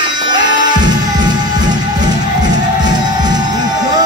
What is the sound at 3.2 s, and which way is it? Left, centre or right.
Music, centre.